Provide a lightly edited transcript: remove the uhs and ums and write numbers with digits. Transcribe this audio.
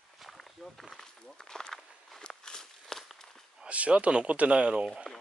足跡残ってないやろ。